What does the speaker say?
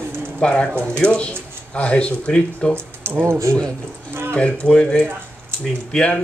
Para con Dios a Jesucristo el justo, que Él puede limpiar.